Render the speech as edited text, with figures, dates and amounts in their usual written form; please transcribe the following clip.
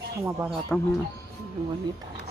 Está más barato, mira. Muy bonito.